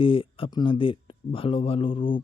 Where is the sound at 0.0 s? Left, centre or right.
Left.